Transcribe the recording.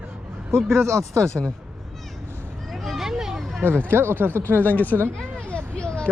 Bu biraz acıtar seni. Neden böyle? Evet, gel o tarafta tünelden geçelim. Neden öyle yapıyorlar?